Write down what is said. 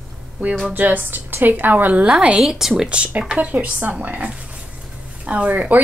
We will just take our light, which I put here somewhere, or